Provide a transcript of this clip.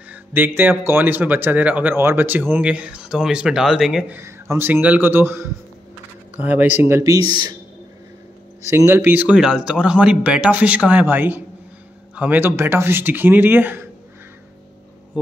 देखते हैं अब कौन इसमें बच्चा दे रहा है। अगर और बच्चे होंगे तो हम इसमें डाल देंगे। हम सिंगल को तो कहाँ है भाई, single piece, single piece को ही डालते हैं। और हमारी बेटा फिश कहाँ है भाई? हमें तो बेटा फिश दिख ही नहीं रही है।